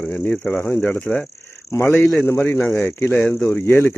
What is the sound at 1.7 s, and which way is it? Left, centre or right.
Speech, left.